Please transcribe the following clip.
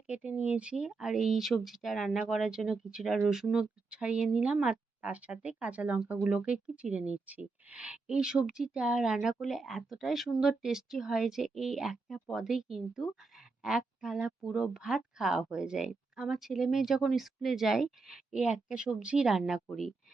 কেটে নিয়েছি। আর এই সবজিটা রান্না করার জন্য কিছুটা রসুনও ছাড়িয়ে নিলাম, আর তার সাথে কাঁচা লঙ্কাগুলোকে একটু চিড়ে নিচ্ছি। এই সবজিটা রান্না করলে এতটাই সুন্দর টেস্টি হয় যে এই একটা পদেই কিন্তু এক থালা পুরো ভাত খাওয়া হয়ে যায়। আমার ছেলে মেয়ে যখন স্কুলে যায়, এই একটা সবজিই রান্না করি।